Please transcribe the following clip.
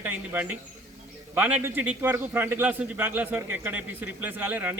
అయింది బండి. బానెట్ నుంచి డిక్ వరకు, ఫ్రంట్ గ్లాస్ నుంచి బ్యాక్ గ్లాస్ వరకు ఎక్కడ పీస్ రిప్లేస్ కాలే. రన్నింగ్.